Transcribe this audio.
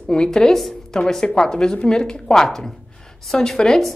1 e 3, então vai ser 4 vezes o primeiro, que é 4. São diferentes?